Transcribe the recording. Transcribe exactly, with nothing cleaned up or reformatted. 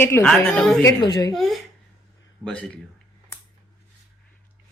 હા, કેટલું જોઈએ તમે? તને ઊભી કેટલું જોઈએ? બસ એટલું.